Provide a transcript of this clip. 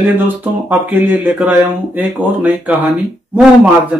चलिए दोस्तों, आपके लिए लेकर आया हूँ एक और नई कहानी, मोह मार्जन।